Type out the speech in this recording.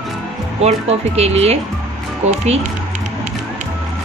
Cold coffee के लिए coffee.